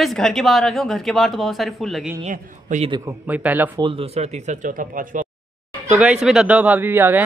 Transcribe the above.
इस घर के बाहर आ गया हूँ, घर के बाहर तो बहुत सारे फूल लगे ही हैं। और ये देखो भाई, पहला फूल, दूसरा, तीसरा, चौथा, पांचवा। तो गाइस अभी दादा भाभी भी आ गए।